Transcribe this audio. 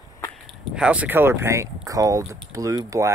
House of Kolor paint called Blue Black.